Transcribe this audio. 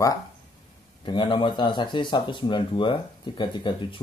Pak, dengan nomor transaksi 192337.